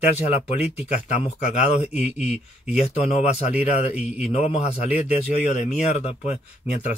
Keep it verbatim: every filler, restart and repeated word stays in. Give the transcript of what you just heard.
A la política, estamos cagados y, y, y esto no va a salir a, y, y no vamos a salir de ese hoyo de mierda, pues, mientras.